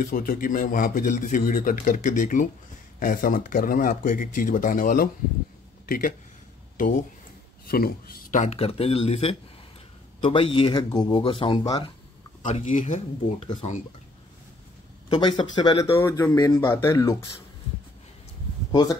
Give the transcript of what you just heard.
सोचो कि मैं वहाँ पे जल्दी से वीडियो कट करके देख लूँ, ऐसा मत करना, मैं आपको एक एक चीज़ बताने वाला हूँ, ठीक है। तो सुनो, स्टार्ट करते हैं जल्दी से। तो भाई ये है गोबो का साउंड बार और ये है बोट का साउंड बार। तो भाई सबसे पहले तो जो मेन बात है लुक्स, हो सकता